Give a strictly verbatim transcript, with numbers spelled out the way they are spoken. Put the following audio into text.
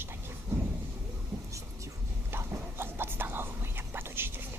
Штатив. Штатив? Да, он под столом у меня, под учительским.